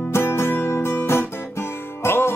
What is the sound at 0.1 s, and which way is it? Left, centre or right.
Music, left.